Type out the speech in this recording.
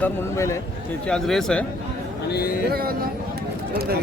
म्हणून बैल आहे, त्याची आज रेस आहे आणि.